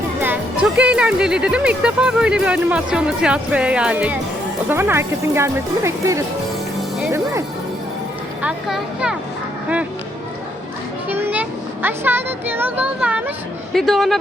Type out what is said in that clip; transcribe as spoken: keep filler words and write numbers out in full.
Güzel. Çok eğlenceliydi, değil mi? İlk defa böyle bir animasyonlu tiyatroya geldik. Evet. O zaman herkesin gelmesini bekleriz. Evet. Değil mi? Arkadaşlar Heh. şimdi aşağıda dinozor varmış. Bir de ona.